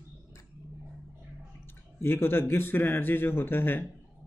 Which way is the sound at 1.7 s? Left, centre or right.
Left.